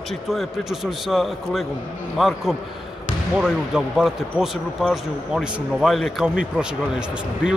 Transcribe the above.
Znači, to je, pričao sam sa kolegom Markom, moraju da obrate posebnu pažnju, oni su Novajlije, kao mi prošle godine što smo bili.